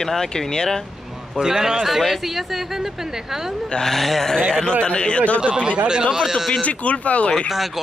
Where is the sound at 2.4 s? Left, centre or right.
Centre.